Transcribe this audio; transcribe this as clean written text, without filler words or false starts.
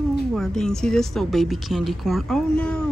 I didn't see this little baby candy corn. Oh no.